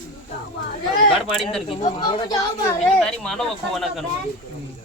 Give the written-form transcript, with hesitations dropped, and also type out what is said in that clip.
ઉઘાડ પાડીને તને કીધું એટલે તારી માનો વખો ના કરવો.